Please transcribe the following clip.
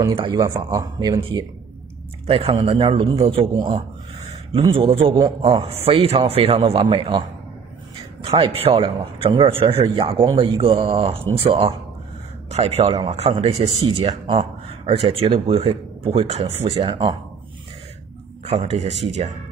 你打1万发啊，没问题。再看看咱家轮子的做工啊，轮组的做工啊，非常非常的完美啊，太漂亮了，整个全是哑光的一个红色啊，太漂亮了。看看这些细节啊，而且绝对不会啃副弦啊，看看这些细节。